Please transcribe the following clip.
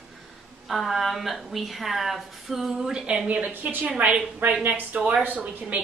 We have food, and we have a kitchen right next door, so we can make